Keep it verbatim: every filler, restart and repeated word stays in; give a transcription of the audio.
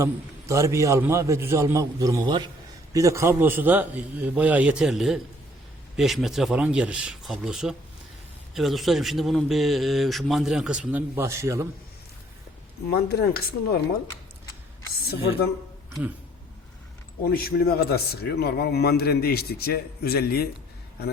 Darbeyi alma ve düze alma durumu var. Bir de kablosu da e, bayağı yeterli. beş metre falan gelir kablosu. Evet ustacığım, şimdi bunun bir e, şu mandren kısmından bir başlayalım. Mandren kısmı normal. Sıfırdan on üç milime kadar sıkıyor. Normal mandren değiştikçe özelliği.